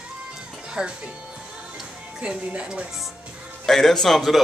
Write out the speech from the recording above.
Perfect. Couldn't be nothing less. Hey, that sums it up.